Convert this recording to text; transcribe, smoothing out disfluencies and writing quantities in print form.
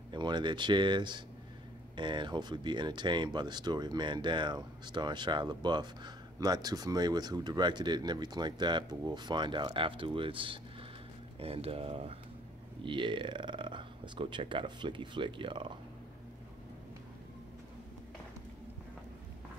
In one of their chairs and hopefully be entertained by the story of Man Down, starring Shia LaBeouf. I'm not too familiar with who directed it and everything like that, but we'll find out afterwards. And yeah, let's go check out a flicky flick, y'all.